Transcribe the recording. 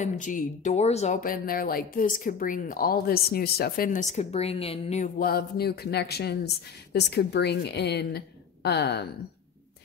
Doors open. They're like, this could bring all this new stuff in. This could bring in new love, new connections. This could bring in,